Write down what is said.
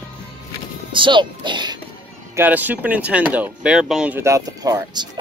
So, got a Super Nintendo, bare bones without the parts.